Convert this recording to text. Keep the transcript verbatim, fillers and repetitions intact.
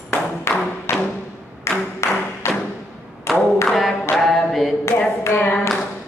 Old Jack Rabbit, yes ma'am.